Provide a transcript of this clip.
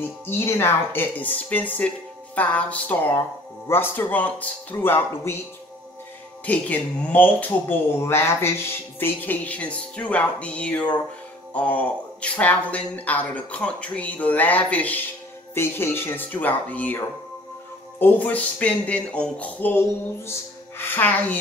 Eating out at expensive five-star restaurants throughout the week, taking multiple lavish vacations throughout the year, traveling out of the country, lavish vacations throughout the year, overspending on clothes, high.